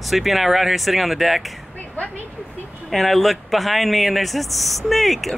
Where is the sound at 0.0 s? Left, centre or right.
Centre.